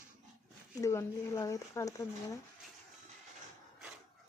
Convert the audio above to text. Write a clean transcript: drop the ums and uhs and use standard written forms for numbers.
ఇదిగోండి, ఇలాగైతే కడుతుంది కదా.